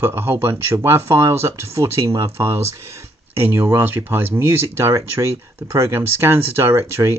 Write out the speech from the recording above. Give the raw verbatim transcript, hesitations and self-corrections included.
Put a whole bunch of W A V files, up to fourteen W A V files, in your Raspberry Pi's music directory. The program scans the directory.